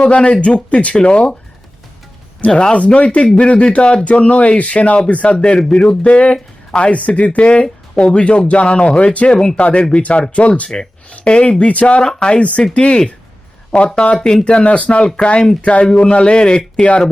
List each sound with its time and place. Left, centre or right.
0.0 s a man's voice: left
2.5 s a man's voice: left
9.3 s speech: centre
10.0 s a man's voice: left
10.7 s speech: centre
11.1 s a man's voice: left
12.0 s a man's voice: left